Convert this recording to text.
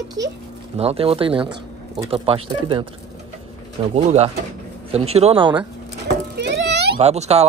Aqui? Não, tem outra aí dentro. Outra parte tá aqui dentro. Em algum lugar. Você não tirou não, né? Eu tirei. Vai buscar lá.